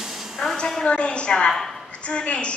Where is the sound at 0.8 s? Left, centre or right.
Left.